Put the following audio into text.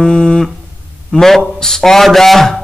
مؤصدة.